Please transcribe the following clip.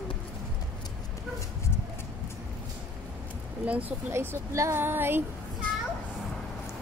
Walang suklay-suklay.